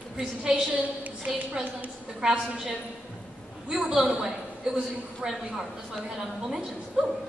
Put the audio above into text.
The presentation, the stage presence, the craftsmanship, we were blown away. It was incredibly hard. That's why we had honorable mentions. Ooh.